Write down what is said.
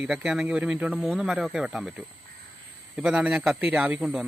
ഇതൊക്കെയാണെങ്കിൽ ഒരു മിനിറ്റ് കൊണ്ട് 3 മരമൊക്കെ വെട്ടാൻ പറ്റൂ. ഇപ്പോൾ അതാണ് ഞാൻ കത്തി രാവിക്കൊണ്ട് വന്നു.